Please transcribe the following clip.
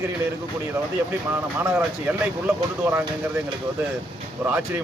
இருக்கக்கூடியதை வந்து எப்படி மாநகராட்சி எல்லைக்குள்ளே கொண்டுட்டு வராங்கிறது எங்களுக்கு வந்து ஒரு ஆச்சரியம்.